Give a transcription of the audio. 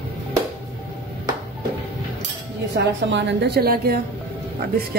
ये सारा सामान अंदर चला गया। अब इसके